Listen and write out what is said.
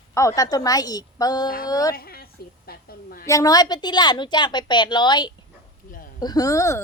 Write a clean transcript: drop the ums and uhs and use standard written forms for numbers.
อ๋อ ตัดต้นไม้อีก เปิด 350 ตัดต้นไม้ อย่างน้อยไปติล่า หนูจ้างไป 800 เหรอ เออ